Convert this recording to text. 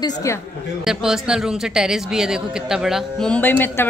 क्या personal room से terrace भी है, देखो कितना बड़ा। मुंबई में इतना।